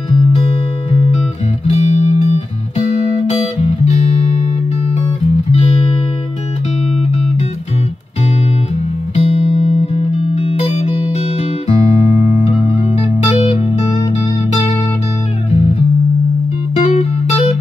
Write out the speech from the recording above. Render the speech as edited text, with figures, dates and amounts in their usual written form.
(no speech)